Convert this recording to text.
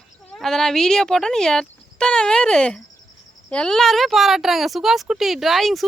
அதை நான் வீடியோ போட்டேன்னு எத்தனை பேர் எல்லாருமே பாராட்டுறாங்க. சுகாஸ் குட்டி டிராயிங்.